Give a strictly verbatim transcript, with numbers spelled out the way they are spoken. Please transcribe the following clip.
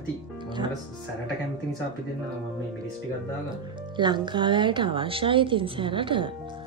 මම අර සැරට කැමති නිසා අපි දෙන්න මම මේ මිරිස් ටිකක් දාගන්න. ලංකාවේ අයට අවශ්‍යයි ඉතින් සැරට.